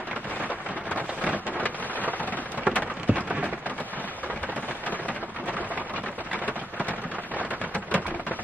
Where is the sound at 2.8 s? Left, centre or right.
Right.